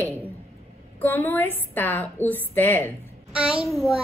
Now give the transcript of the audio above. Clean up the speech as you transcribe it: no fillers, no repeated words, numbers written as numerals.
¿Cómo está usted? I'm well.